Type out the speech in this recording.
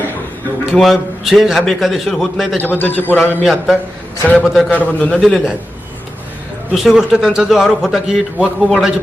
किंवा चेंज हा बेकायदेशीर होत नाही, त्याच्याबद्दलचे पुरावे मी आत्ता सगळ्या पत्रकार बंधूंना दिलेले आहेत. दुसरी गोष्ट, त्यांचा जो आरोप होता की वक्फ बोर्डाची